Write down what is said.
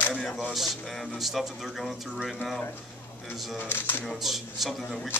Any of us, and the stuff that they're going through right now is, it's something that we